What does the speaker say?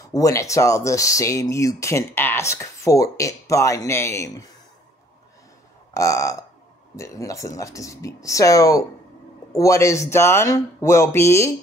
When it's all the same, you can ask for it by name. There's nothing left to speak. So, what is done will be.